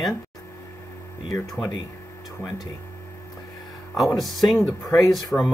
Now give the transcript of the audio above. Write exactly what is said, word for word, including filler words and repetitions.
The year twenty twenty. I want to sing the praise for a